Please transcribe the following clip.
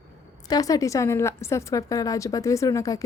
त्यासाठी चॅनलला सबस्क्राईब करायला अजिबात विसरू नका. की.